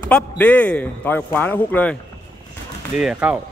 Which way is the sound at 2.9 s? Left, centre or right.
Centre.